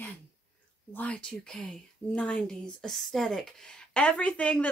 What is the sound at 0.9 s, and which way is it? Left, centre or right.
Speech, left.